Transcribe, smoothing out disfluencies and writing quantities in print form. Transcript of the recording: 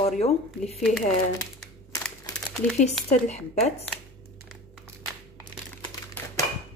اوريو اللي فيه 6 د الحبات.